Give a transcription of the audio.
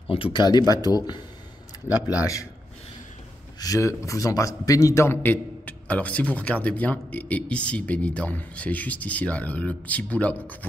En tout cas, les bateaux, la plage. Je vous embrasse. Benidorm est... Alors, si vous regardez bien, et ici, Benidorm, c'est juste ici, là, le petit bout là.